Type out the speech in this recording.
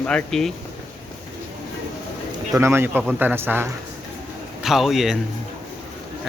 MRT. Ito naman yung papunta na sa Taoyuan.